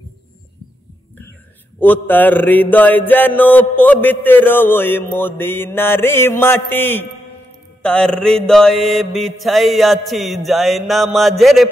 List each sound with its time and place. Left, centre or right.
1.8 s mantra: centre